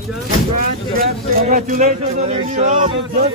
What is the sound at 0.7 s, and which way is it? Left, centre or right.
A man's voice, right.